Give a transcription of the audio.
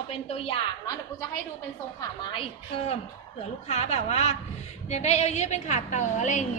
เป็นตัวอย่างเนาะเดี๋ยวกูจะให้ดูเป็นทรงขาม้าอีกเพิ่มเผื่อลูกค้าแบบว่าอยากได้เอวยืดเป็นขาเต๋ออะไรอย่างเงี้ย